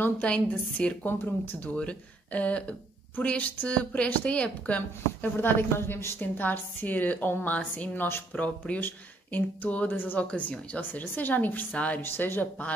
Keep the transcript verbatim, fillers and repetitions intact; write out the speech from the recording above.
Não tem de ser comprometedor uh, por, este, por esta época. A verdade é que nós devemos tentar ser ao máximo nós próprios em todas as ocasiões, ou seja, seja aniversários, seja